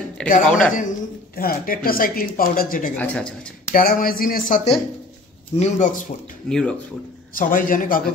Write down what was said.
এটা কি পাউডার? হ্যাঁ, টেট্রাসাইক্লিন পাউডার যেটাকে। আচ্ছা আচ্ছা আচ্ছা। ট্যারামাইসিনের সাথে নিউ ডক্সফোর্ড। নিউ ডক্সফোর্ড সবাই জানে, কাউকে।